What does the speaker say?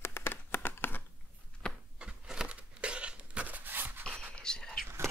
Et j'ai rajouté.